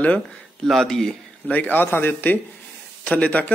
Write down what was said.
لا دئیے، لائک آہ تھاں دے اتے تھلے تک۔